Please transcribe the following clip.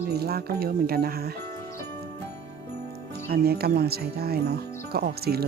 นี่รากก็เยอะเหมือนกันนะคะ อันนี้กำลังใช้ได้เนาะก็ออกสีเหลือง